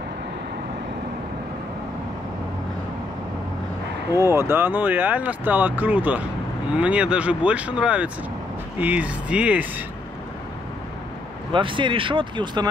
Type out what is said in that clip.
О, да оно реально стало круто. Мне даже больше нравится. И здесь во все решетки установили.